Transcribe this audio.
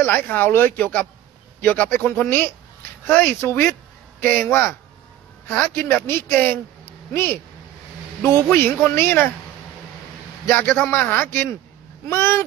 หลายข่าวเลยเกี่ยวกับไอ้คนคนนี้เฮ้ยสุวิทย์เก่งว่า หากินแบบนี้เก่งนี่ ดูผู้หญิงคนนี้นะ อยากจะทำมาหากินมึง